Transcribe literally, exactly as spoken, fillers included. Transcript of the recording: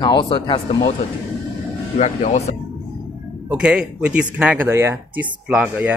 Can also test the motor directly also. Okay, we disconnect, yeah, this plug, yeah.